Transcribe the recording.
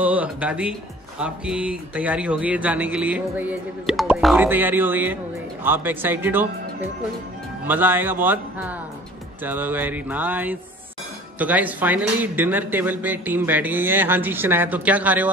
तो दादी आपकी तैयारी हो गई है जाने के लिए? हो गई है जी, बिल्कुल हो गई। पूरी तैयारी हो गई है? हो गई है। आप एक्साइटेड हो? बिल्कुल। मज़ा आएगा बहुत? हाँ। चलो वेरी नाइस। तो guys finally dinner table पे टीम बैठ गई है। हाँ जी शनाया, तो क्या खा रहे हो?